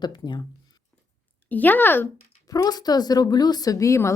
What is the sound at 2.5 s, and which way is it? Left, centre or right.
Speech, left.